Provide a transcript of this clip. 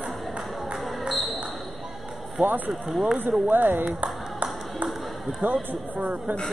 Foster throws it away. The coach for Penn